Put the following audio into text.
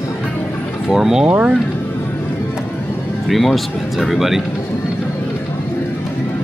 Four more. Three more spins, everybody.